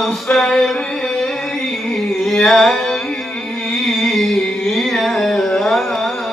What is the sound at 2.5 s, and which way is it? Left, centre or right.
Music, centre.